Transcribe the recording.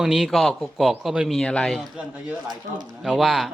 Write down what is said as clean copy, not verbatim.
วงนี้ก็กกอกก็ไม่มีอะไร เพื่อนเขาเยอะหลายช่องนะ แต่ว่า